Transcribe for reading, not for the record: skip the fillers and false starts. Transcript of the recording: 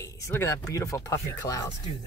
Look at that beautiful puffy cloud.